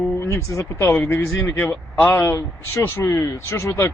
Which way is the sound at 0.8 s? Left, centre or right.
Left.